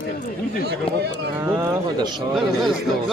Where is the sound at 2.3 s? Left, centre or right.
Centre.